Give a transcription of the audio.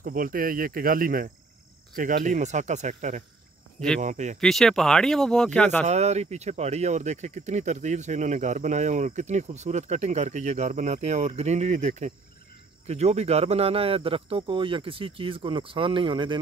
को बोलते हैं। ये किगाली में है, किगाली मसाका सेक्टर है, ये वहाँ पे है। पीछे पहाड़ी है वो क्या सारी पीछे पहाड़ी है। और देखें कितनी तरतीब से इन्होंने घर बनाया और कितनी खूबसूरत कटिंग करके ये घर बनाते हैं। और ग्रीनरी देखें कि जो भी घर बनाना है दरख्तों को या किसी चीज़ को नुकसान नहीं होने देना।